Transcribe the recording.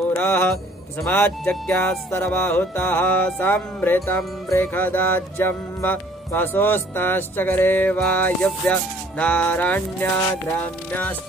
तस्माज्जज्ञाः सर्वाहुतः संवृतं बृहदाज्यं पशोस्ताश्चकरे वायव्य नारायण्या ग्राम्याश्च।